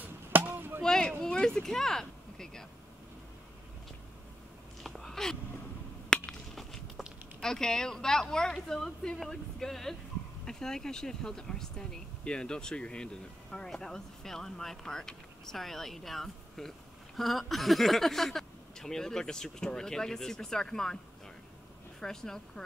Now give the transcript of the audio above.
Oh my God. Wait, well, where's the cap? Okay, go. Okay, that worked, so let's see if it looks good. I feel like I should have held it more steady. Yeah, and don't show your hand in it. All right, that was a fail on my part. Sorry I let you down. Tell me I look like a superstar. I can't do You look like a this. superstar, come on. All right. Professional.